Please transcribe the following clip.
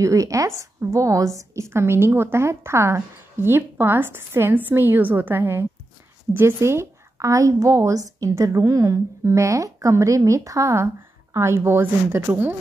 WAS was, इसका meaning होता है था। ये पास्ट सेंस में यूज होता है। जैसे I was in the room, मैं कमरे में था। I was in the room.